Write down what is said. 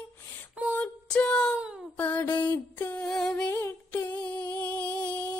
முற்றும் படைத்து விட்டே.